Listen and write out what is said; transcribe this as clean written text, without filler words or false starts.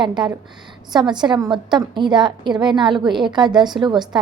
అంటారు. సంవత్సరం మొత్తం మీద 24 ఏకాదశులు వస్తాయి.